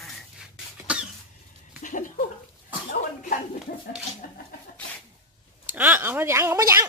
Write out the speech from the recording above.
Nấu bánh canh. À, không có dặn, không có dặn.